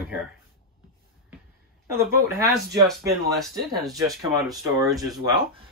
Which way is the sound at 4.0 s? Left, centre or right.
Centre.